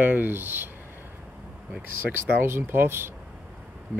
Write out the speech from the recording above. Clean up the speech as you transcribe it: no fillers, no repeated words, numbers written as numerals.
Has like 6,000 puffs.